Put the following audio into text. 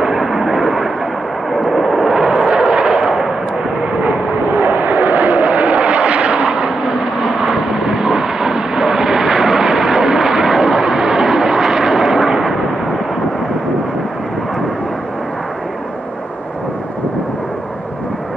(no speech)